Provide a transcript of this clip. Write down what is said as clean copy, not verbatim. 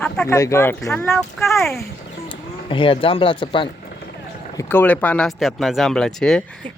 आता काय लय गळाटलं. खाल्ला काय? हे जांभळाचं पान, हे कवळे पान असतात ना जांभळाचे.